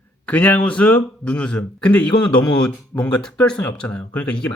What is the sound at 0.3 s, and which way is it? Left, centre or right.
Speech, left.